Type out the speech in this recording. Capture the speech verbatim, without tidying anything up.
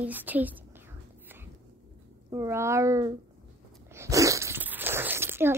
He's chasing elephant. Rawr.